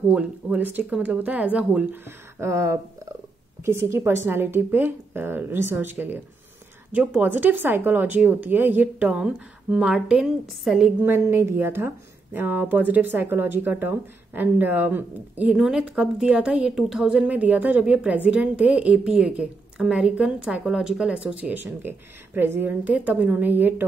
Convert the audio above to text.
Whole. Holistic का मतलब होता है as a whole, किसी की पर्सनैलिटी पे रिसर्च के लिए। जो पॉजिटिव साइकोलॉजी होती है, ये टर्म मार्टिन सेलिगमैन ने दिया था, पॉजिटिव साइकोलॉजी का टर्म। एंड इन्होंने कब दिया था? ये 2000 में दिया था, जब ये प्रेसिडेंट थे APA के, American psychological association के प्रेसिडेंट थे, तब इन्होंने ये।